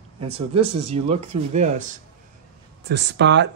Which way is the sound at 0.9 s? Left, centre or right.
Centre.